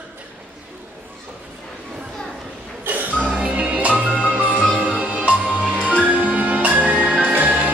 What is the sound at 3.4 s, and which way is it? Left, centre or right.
Music, right.